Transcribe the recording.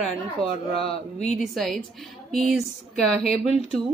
And for weedicides, he is able to.